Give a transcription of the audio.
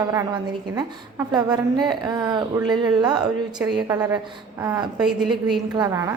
ഫ്ലവറാണ് വന്നിരിക്കുന്നത്. ആ ഫ്ലവറിന്റെ ഉള്ളിലുള്ള ഒരു ചെറിയ കളറ്, ഇപ്പോൾ ഇതിൽ ഗ്രീൻ കളറാണ്.